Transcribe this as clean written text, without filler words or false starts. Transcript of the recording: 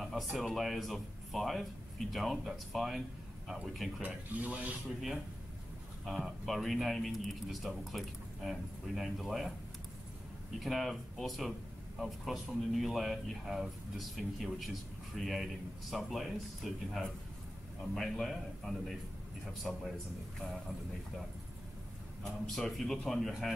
A set of layers of 5. If you don't, that's fine. We can create new layers through here. By renaming, you can just double click and rename the layer. You can have also, of course, from the new layer, you have this thing here, which is creating sublayers. So you can have a main layer underneath, you have sublayers underneath that. So if you look on your hand